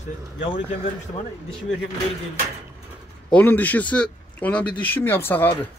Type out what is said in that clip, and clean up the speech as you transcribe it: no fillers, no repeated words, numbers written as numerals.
İşte yavruyken vermişti bana. Dişi mi erkek mi belli değil. Onun dişisi, ona bir dişi mi yapsak abi?